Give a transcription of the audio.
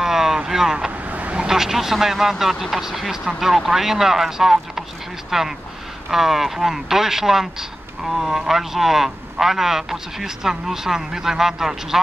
Wir unterstützen einander, die Pazifisten der Ukraine, als auch die Pazifisten von Deutschland. Also alle Pazifisten müssen miteinander zusammen.